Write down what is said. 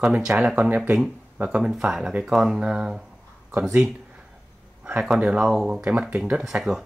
Con bên trái là con ép kính và con bên phải là cái con còn zin. Hai con đều lau cái mặt kính rất là sạch rồi.